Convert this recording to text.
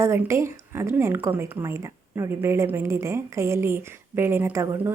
ಗಂಟೆ ಆದರೂ ನೆನ್ಕೊಬೇಕು ಮೈದಾ. ನೋಡಿ, ಬೇಳೆ ಬೆಂದಿದೆ. ಕೈಯಲ್ಲಿ ಬೇಳೆನ ತಗೊಂಡು.